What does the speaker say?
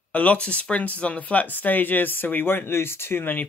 A lot of sprinters on the flat stages, so we won't lose too many.